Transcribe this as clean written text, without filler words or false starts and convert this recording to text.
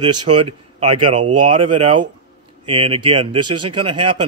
This hood, I got a lot of it out. And again, this isn't going to happen.